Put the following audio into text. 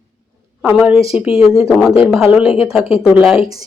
আমার রেসিপি যদি তোমাদের ভালো লেগে থাকে তো লাইক।